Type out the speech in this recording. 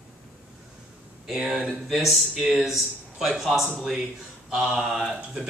And this is quite possibly the